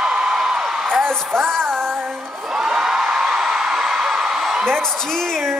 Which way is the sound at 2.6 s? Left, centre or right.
Centre.